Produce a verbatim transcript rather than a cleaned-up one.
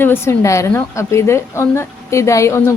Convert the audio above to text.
ദിവസം ഉണ്ടായിരുന്നു. അപ്പോൾ ഇത് ഒന്ന് ഇതായി ഒന്ന്.